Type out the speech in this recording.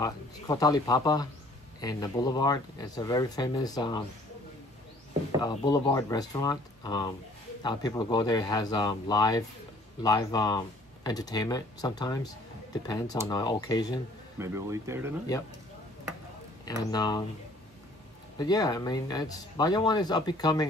It's called Talipapa in the Boulevard. It's a very famous Boulevard restaurant. A lot of people go there. It has live entertainment sometimes. Depends on the occasion. Maybe we'll eat there tonight. Yep. And but yeah, I mean, it's Bayawan is up and coming.